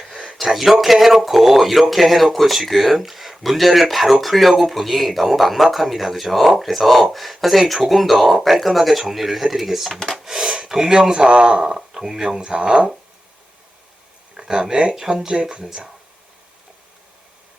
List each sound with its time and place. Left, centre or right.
0.5 s speech: centre
10.2 s a sound: centre
10.7 s speech: centre
14.3 s speech: centre